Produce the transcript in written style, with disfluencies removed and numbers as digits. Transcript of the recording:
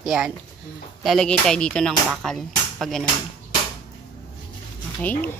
Yan. Lalagay tayo dito ng bakal. Pag ganun. Okay.